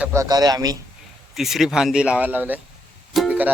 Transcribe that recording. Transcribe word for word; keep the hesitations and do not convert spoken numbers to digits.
अशा प्रकारे आम्ही तिसरी फांदी लावायला लावले. करा.